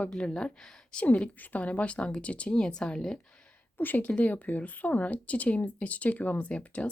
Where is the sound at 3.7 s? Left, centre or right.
Left.